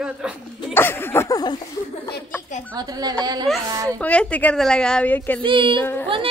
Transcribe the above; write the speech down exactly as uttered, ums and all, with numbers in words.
Otro le ve a la Gaby. Un sticker de la Gaby, qué lindo. Sí.